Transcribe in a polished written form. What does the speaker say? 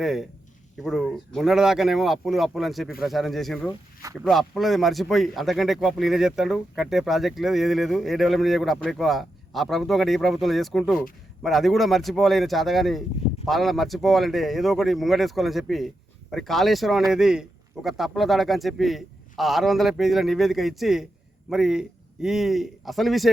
ఇప్పుడు మొన్నటిదాకానేమో అప్పులు అప్పులు అని చెప్పి ప్రచారం చేసిండ్రు. ఇప్పుడు అప్పులది మర్చిపోయి అంతకంటే ఎక్కువ అప్పులు ఈయన చేస్తాడు. కట్టే ప్రాజెక్ట్ లేదు, ఏది లేదు, ఏ డెవలప్మెంట్ చేయకుండా అప్పులు ఎక్కువ ఆ ప్రభుత్వం కంటే ఈ ప్రభుత్వంలో చేసుకుంటూ మరి అది కూడా మర్చిపోవాలి, ఈయన చేతగాని పాలన మర్చిపోవాలంటే ఏదో ఒకటి ముంగటేసుకోవాలని చెప్పి మరి కాళేశ్వరం అనేది ఒక తప్పుల తడక అని చెప్పి ఆ 600 పేజీల నివేదిక ఇచ్చి మరి ఈ అసలు విషయం.